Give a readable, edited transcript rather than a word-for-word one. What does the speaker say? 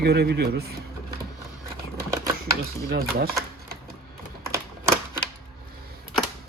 Görebiliyoruz. Şurası biraz dar.